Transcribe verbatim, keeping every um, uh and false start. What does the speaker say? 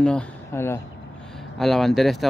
A la, a la bandera esta.